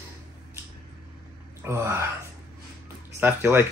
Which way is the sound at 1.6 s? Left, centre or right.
Centre.